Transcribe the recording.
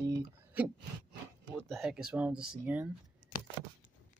What the heck is wrong with this again.